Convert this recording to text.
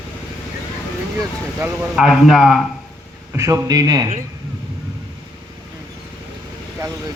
આજના શુભ દિને.